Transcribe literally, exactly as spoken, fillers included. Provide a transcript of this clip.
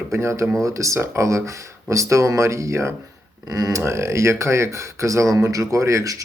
Припиняти молитися, але властиво Марія, яка, як казала Меджугор'є, якщо